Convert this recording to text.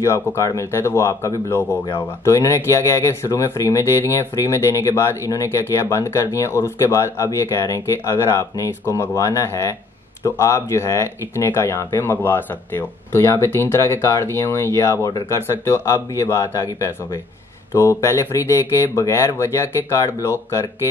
जो आपको कार्ड मिलता है तो वो आपका भी ब्लॉक हो गया होगा। तो इन्होंने किया गया है कि शुरू में फ्री में दे दिए, फ्री में देने के बाद इन्होंने क्या किया, बंद कर दिए। और उसके बाद अब ये कह रहे हैं कि अगर आपने इसको मंगवाना है तो आप जो है इतने का यहाँ पे मंगवा सकते हो। तो यहाँ पे 3 तरह के कार्ड दिए हुए हैं, ये आप ऑर्डर कर सकते हो। अब ये बात आ गई पैसों पे, तो पहले फ्री दे के बगैर वजह के कार्ड ब्लॉक करके।